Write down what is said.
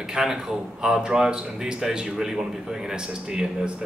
Mechanical hard drives, and these days you really want to be putting an SSD in. There's